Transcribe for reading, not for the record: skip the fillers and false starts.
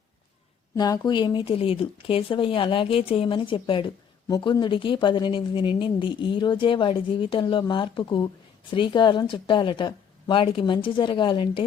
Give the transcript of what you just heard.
నాకు ఏమీ తెలియదు. కేశవయ్య అలాగే చేయమని చెప్పాడు. ముకుందుడికి 18 నిండింది. ఈరోజే వాడి జీవితంలో మార్పుకు శ్రీకారం చుట్టాలట. వాడికి మంచి జరగాలంటే.